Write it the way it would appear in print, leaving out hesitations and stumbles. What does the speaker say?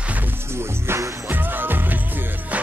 To inherit my title, they can't.